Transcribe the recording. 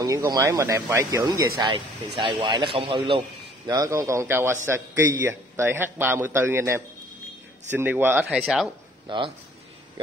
Những con máy mà đẹp vải trưởng về xài thì xài hoài nó không hư luôn. Đó, có con Kawasaki TH34 nha anh em. Xin đi qua S26. Đó.